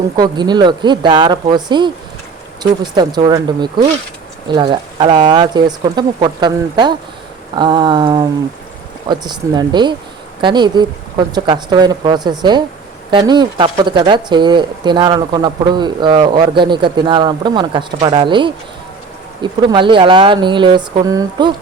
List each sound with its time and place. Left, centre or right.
0.2 s speech: centre